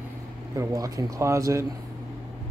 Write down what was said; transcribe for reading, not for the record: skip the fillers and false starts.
Got a walk-in closet.